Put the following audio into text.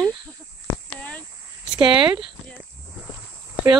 Scared? Scared? Yes. Really?